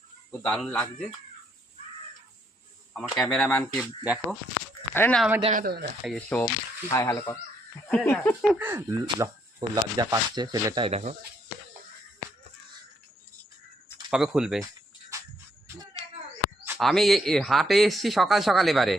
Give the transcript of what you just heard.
খুব দারুণ লাগছে। আমার ক্যামেরাম্যানকে দেখো। আরে না, আমার দেখাতে হবে না। এই যে সোম, হাই হ্যালো কর। খুব লজ্জা পাচ্ছে ছেলেটাই। দেখো কবে খুলবে। আমি হাটে এসেছি সকাল সকাল এবারে।